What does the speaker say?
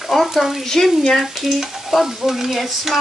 Oto ziemniaki podwójnie smażone.